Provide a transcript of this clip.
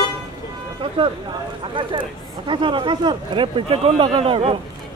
अरे पीछे कौन पकड़ रहा है?